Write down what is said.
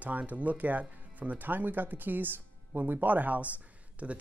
Time to look at from the time we got the keys when we bought a house to the